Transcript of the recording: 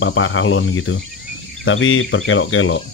paralon gitu, tapi berkelok-kelok.